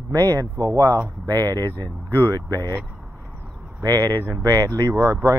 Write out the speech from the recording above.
Man for a while. Bad as in good bad. Bad as in bad Leroy.